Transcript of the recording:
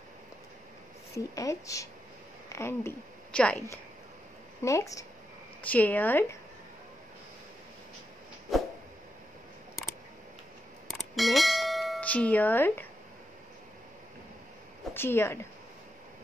C H and D, child. Next, chaired. Next, cheered, cheered.